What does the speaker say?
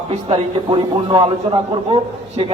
26 তারিখে পরিপূর্ণ আলোচনা করব। সেখানে।